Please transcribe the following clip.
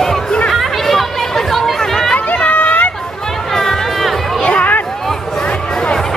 ให้พี่ลงเลยคุณโดนนะคะ